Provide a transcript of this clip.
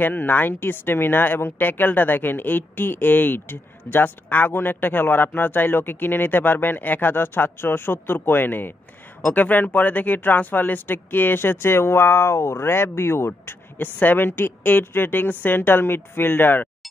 90 stamina এবং ট্যাকেলটা দেখেন 88, just আগুন একটা খেলোয়াড়। আপনারা চাইলে ওকে কিনে নিতে পারবেন 1770 কয়েনে। ওকে ফ্রেন্ড, পরে দেখি ট্রান্সফার লিস্টে কে এসেছে। Wow, Rabiot, 78 rating central midfielder.